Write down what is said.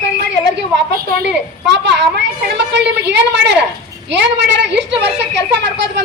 ಮಾಡಿ ಎಲ್ಲರಿಗೂ ವಾಪಸ್ ತಗೊಂಡಿರಿ. ಪಾಪ ಅಮಾಯಕ ಹೆಣ್ಮಕ್ಳು ನಿಮಗೆ ಏನ್ ಮಾಡ್ಯಾರ? ಏನ್ ಮಾಡ್ಯಾರ? ಇಷ್ಟು ವರ್ಷ ಕೆಲಸ ಮಾಡ್ಕೋತ.